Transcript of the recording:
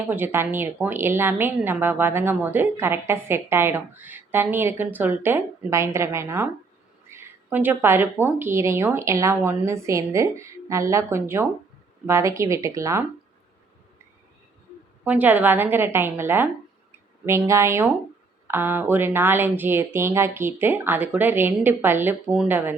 கொஞ்சம் தண்ணி இருக்கும். எல்லாமே நம்ம வதங்கும் போது கரெக்டாக செட் ஆகிடும். தண்ணி இருக்குன்னு சொல்லிட்டு பயந்துட வேணாம். கொஞ்சம் பருப்பும் கீரையும் எல்லாம் ஒன்று சேர்ந்து நல்லா கொஞ்சம் வதக்கி விட்டுக்கலாம். கொஞ்சம் அது வதங்குற டைமில் வெங்காயம் ஒரு 4-5 தேங்காய் கீற்று, அது கூட 2 பல் பூண்டை.